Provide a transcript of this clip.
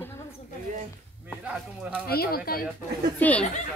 Muy bien. Mira cómo dejaron la cabeza ya todo. Sí.